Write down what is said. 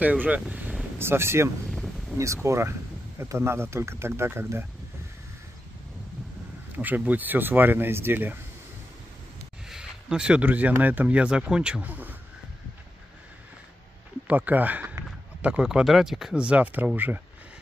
Уже совсем не скоро. Это надо только тогда, когда уже будет все сварено изделие. Ну все, друзья, на этом я закончил. Пока вот такой квадратик. Завтра уже.